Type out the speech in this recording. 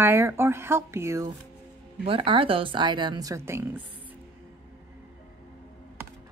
Or help you. What are those items or things?